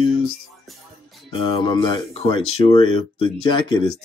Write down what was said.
Used. I'm not quite sure if the jacket is